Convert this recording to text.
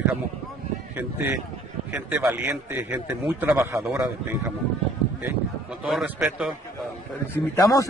Pénjamo, gente valiente, gente muy trabajadora de Pénjamo. ¿Okay? Con todo respeto. Los invitamos.